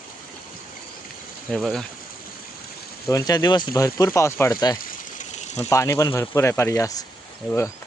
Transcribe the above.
हे बघा, 2-4 दिवस भरपूर पाऊस पडत आहे, पण पाणी पण भरपूर आहे पर्यास. हे बघा.